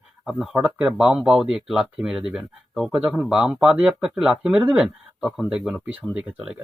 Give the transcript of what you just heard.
আপনি হঠাৎ করে বাম পাও দিয়ে একটি লাথি মেরে দিবেন। তো ওকে যখন বাম পা দিয়ে আপনি একটি লাথি মেরে দিবেন, তখন দেখবেন ও পিছন দিকে চলে গেছে।